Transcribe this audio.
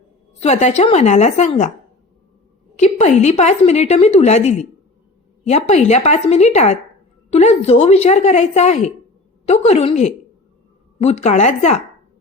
स्वतःच्या मनाला सांगा की पहिली 5 मिनिटं मी तुला दिली. या पहिल्या 5 मिनिटात तुला जो विचार करायचा आहे तो करून घे. भूतकाळात जा.